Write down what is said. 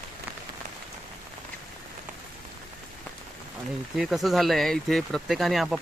आणि इथे कसं झालंय, इथे प्रत्येकाने आपाप.